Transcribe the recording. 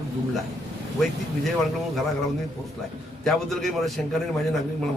जुळला आहे. वैयक्तिक विजय वानखडे म्हणून घराघरामध्ये पोहोचला आहे, त्याबद्दल काही मला शंका नाही. माझे नागरिक मला.